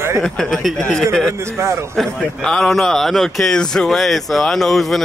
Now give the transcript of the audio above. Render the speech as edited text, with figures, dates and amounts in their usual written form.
Right? I like that. Who's gonna win this battle? I don't know. I know K is away, so I know who's winning.